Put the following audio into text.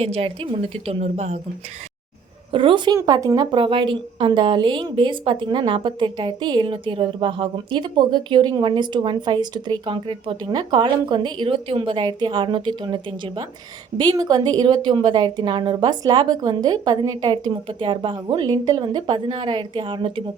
5,390 ரூபாய் ஆகும். ரூஃபிங் பார்த்தீங்கன்னா ப்ரொவைடிங் அந்த லேயிங் பேஸ் பார்த்தீங்கன்னா 48,720 ரூபாய் ஆகும். இது போக curing 1:1, 5:3 concrete போட்டிங்கன்னா காலம்க்கு வந்து 29,695 ரூபாய், பீமுக்கு வந்து 29,400 ரூபாய், ஸ்லாபுக்கு வந்து 18,036 ரூபாய் ஆகும். லிண்டல் வந்து 16,630.